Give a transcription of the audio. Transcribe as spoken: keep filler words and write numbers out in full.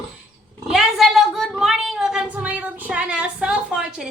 Yes, hello, good morning! Welcome to my YouTube channel. So for today's